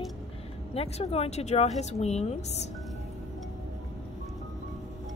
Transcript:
Next, we're going to draw his wings.